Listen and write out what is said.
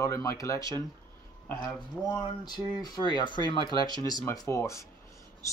In my collection. I have 1, 2, 3. I have 3 in my collection. This is my fourth.